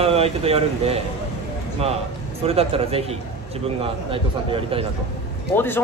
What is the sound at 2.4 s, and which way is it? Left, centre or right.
A man's voice, centre.